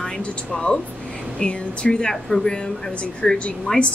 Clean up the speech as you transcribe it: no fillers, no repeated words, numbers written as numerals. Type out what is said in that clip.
9 to 12. And through that program, I was encouraging my